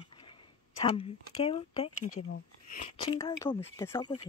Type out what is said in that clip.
잠 깨울 때 이제 뭐 층간소음 있을 때 써보세요.